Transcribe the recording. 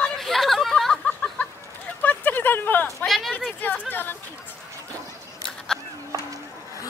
पछाडि जानुभयो।